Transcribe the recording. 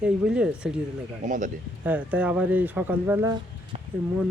এই বলে ছেড়িয়ে দিল গাড়ি। মোহাম্মদ আলী। হ্যাঁ, তাই আবার এই সকালবেলা এই মন।